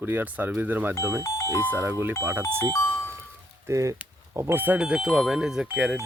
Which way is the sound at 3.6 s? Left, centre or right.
Right.